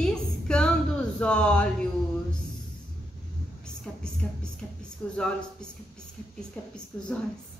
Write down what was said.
Piscando os olhos. Pisca, pisca, pisca, pisca os olhos, pisca, pisca, pisca, pisca os olhos.